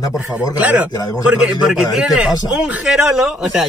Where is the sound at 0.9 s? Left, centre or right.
Left.